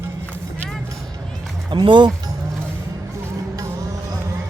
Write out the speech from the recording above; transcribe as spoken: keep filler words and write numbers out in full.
আম্মু।